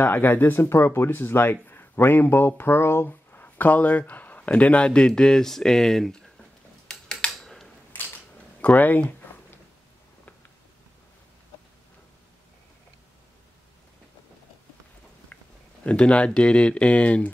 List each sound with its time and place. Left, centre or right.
0.0 s speech: left; by 6.4 s centre
6.9 s tick-tock: centre
8.5 s a sound: left
15.8 s speech: centre